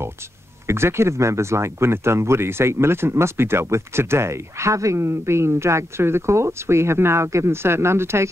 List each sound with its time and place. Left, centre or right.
0.7 s speech: right